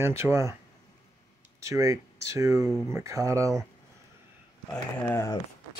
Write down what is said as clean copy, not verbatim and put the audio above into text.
Mantua, 282 Mikado. I have